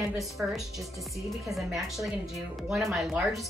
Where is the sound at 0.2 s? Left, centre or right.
Centre.